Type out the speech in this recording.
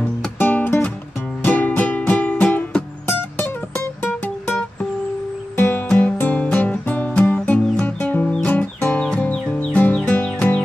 (no speech)